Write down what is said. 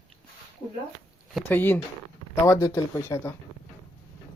कुठला? इथं येईन तवा देतील पैसे आता.